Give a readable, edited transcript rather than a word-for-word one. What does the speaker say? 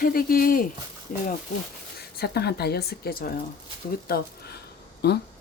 새댁이 이래갖고 사탕 한 5개 줘요. 그것도 어?